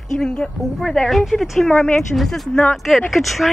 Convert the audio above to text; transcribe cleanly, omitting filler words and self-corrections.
Even get over there into the Team Mario Mansion. This is not good. I could try